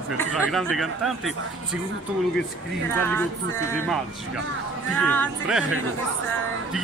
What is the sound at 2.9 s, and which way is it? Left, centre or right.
Speech, centre.